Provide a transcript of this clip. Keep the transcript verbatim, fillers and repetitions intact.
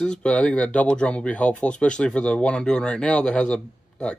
But I think that double drum will be helpful, especially for the one I'm doing right now that has a, a